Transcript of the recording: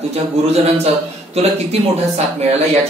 तुझ्या गुरुजनांचा तुला किती मोठा साथ मिळाला? याच्या.